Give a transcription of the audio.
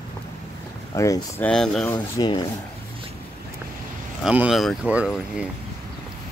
Okay, stand over here. I'm gonna record over here.